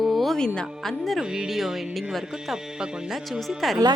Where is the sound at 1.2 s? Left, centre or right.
Centre.